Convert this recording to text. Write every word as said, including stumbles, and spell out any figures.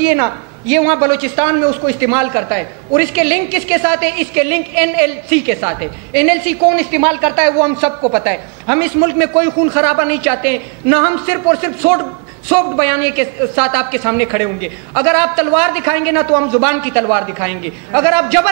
ये ना, ये वहाँ बलूचिस्तान में उसको इस्तेमाल करता है और इसके लिंक किसके साथ है? इसके link N L C के साथ है। N L C कौन इस्तेमाल करता है, वो हम सबको पता है। हम इस मुल्क में कोई खून खराबा नहीं चाहते हैं, ना हम सिर्फ और सिर्फ सॉफ्ट सॉफ्ट बयानिए के साथ आपके सामने खड़े होंगे। अगर आप तलवार दिखाएंगे ना, तो हम जुबान की तलवार दिखाएंगे। अगर आप जबर।